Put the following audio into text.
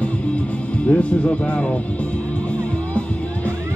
This is a battle.